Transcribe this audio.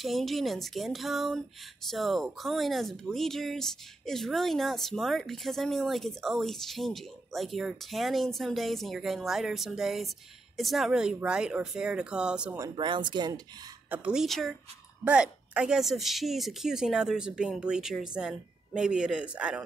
Changing in skin tone, so calling us bleachers is really not smart because, I mean, like, it's always changing. Like, you're tanning some days and you're getting lighter some days. It's not really right or fair to call someone brown-skinned a bleacher, but I guess if she's accusing others of being bleachers, then maybe it is. I don't